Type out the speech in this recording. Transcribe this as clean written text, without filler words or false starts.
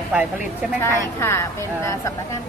ฝ่ายผลิตใช่ไหมคะ ใช่ค่ะ เป็นสำนักงาน